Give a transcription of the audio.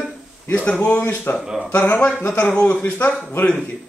Есть торговые места. Да. Торговать на торговых местах в рынке.